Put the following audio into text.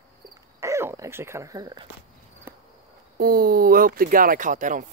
Ow, that actually kind of hurt. Ooh, I hope to God I caught that on